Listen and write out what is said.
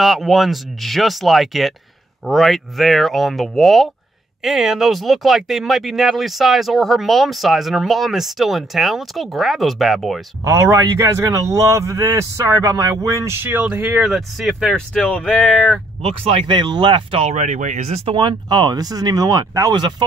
Not ones just like it right there on the wall. And those look like they might be Natalie's size or her mom's size, and her mom is still in town. Let's go grab those bad boys. All right, you guys are gonna love this. Sorry about my windshield here. Let's see if they're still there. Looks like they left already. Wait, is this the one? Oh, this isn't even the one. That was a